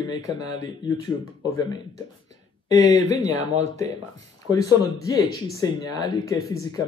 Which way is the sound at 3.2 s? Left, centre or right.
Right.